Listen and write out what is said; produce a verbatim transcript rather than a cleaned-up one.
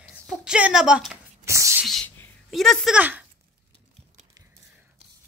폭주했나봐. 이럴수가.